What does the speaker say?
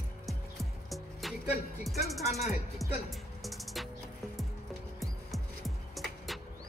Chicken chicken खाना है, chicken.